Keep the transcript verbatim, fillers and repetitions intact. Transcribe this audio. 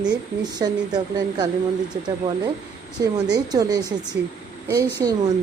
মন্দির, নিঃসানি দকলেন কালী মন্দির যেটা বলে, সেই মন্দিরেই চলে এসেছি। এই সেই মন্দির।